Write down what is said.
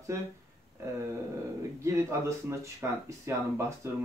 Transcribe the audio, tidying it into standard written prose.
Girit adasında çıkan isyanın bastırılması.